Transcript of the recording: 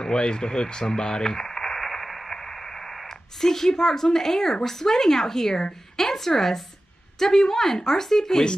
Ways to hook somebody. CQ Park's on the air. We're sweating out here. Answer us. W1 RCP.